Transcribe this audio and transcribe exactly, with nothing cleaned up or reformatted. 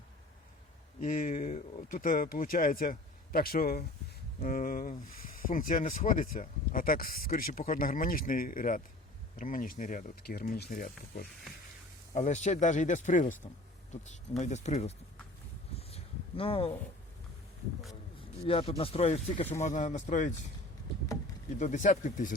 І тут виходить так, що е, функція не сходиться, а так скоріше похоже на гармонічний ряд. Гармонічний ряд, отакий гармонічний ряд похожий. Але ще навіть йде з приростом. Тут воно йде з приростом. Ну, я тут настроїв стільки, що можна настроїти і до десятків тисяч.